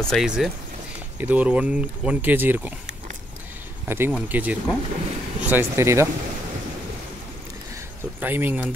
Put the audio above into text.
Size இது ஒரு 1 kg இருக்கும். I think 1 kg இருக்கும். சைஸ் தெரியுதா? ஸோ டைமிங் வந்து.